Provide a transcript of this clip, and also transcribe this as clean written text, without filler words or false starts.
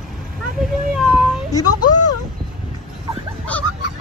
Happy New Year! Iba ba?